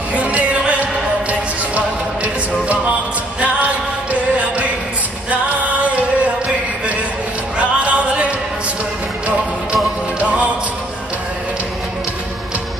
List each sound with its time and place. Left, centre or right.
0.1 s music: right
7.5 s music: right
10.1 s music: right